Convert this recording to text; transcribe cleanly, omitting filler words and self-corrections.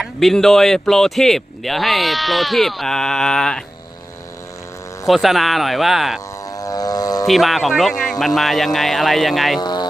บินโดยโปรทีปเดี๋ยวให้โปรทีป โฆษณาหน่อยว่า ที่มาของนกมันมายังไงอะไรยังไง